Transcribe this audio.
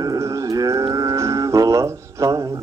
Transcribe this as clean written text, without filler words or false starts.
The last time.